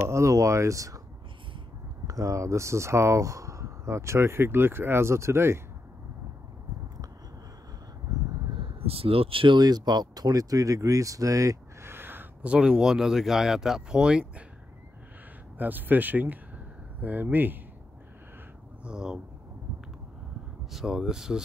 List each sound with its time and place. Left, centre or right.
0.1 s speech: right
2.0 s speech: right
8.3 s a sound: right
9.3 s speech: right
11.9 s a sound: right
12.4 s speech: centre
15.5 s speech: right
18.9 s speech: centre
20.7 s speech: centre